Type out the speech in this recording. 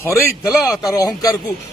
ହରେଇ ଦେଲା ତାର ଅହଙ୍କାରକୁ।